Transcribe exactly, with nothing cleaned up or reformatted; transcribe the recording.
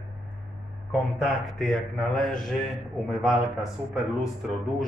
Kontakty jak należy, umywalka super, lustro duże.